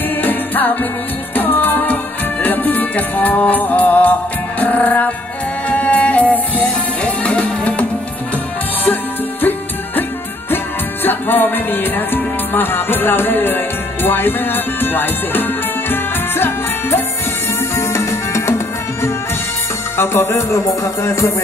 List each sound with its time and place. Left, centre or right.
0.2 s music: left
9.4 s music: left
11.1 s music: left
17.7 s music: left
20.0 s music: left